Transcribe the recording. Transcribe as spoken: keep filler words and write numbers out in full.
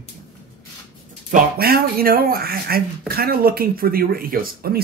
thought, well, you know, I, I'm kind of looking for the, he goes, let me